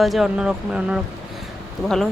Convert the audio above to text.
যে অন্যরকমের অন্যরকম। তো ভালো।